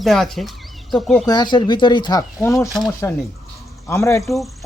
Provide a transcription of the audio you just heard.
আছে, তো কোকো হ্যাসের ভিতরেই থাক, কোনো সমস্যা নেই। আমরা একটু।